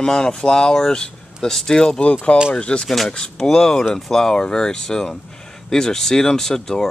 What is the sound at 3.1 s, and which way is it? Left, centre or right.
Speech, centre.